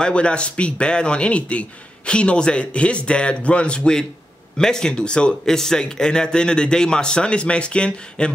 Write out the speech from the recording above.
Why would I speak bad on anything? He knows that his dad runs with Mexican dudes. So it's like, and at the end of the day, my son is Mexican, and